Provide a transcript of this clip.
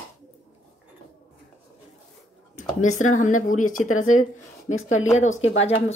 मिश्रण हमने पूरी अच्छी तरह से मिक्स कर लिया। तो उसके बाद जब हम